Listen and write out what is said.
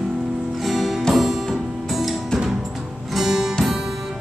(no speech)